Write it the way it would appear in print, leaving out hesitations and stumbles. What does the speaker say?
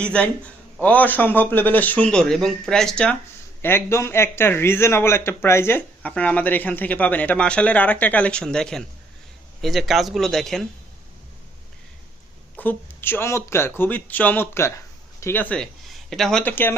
Design অসম্ভব লেভেলের সুন্দর এবং প্রাইসটা একদম একটা রিজনেবল একটা প্রাইজে আপনারা আমাদের এখান থেকে পাবেন। এটা মার্শালের আর একটা কালেকশন দেখেন, এই যে কাজগুলো দেখেন, খুব চমৎকার, খুবই চমৎকার, ঠিক আছে। এটা হয়তো ক্যামেরা।